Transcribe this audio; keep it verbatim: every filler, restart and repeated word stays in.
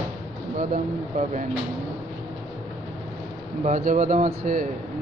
বাদাম পাবেন। ভাজা বাদাম আছে।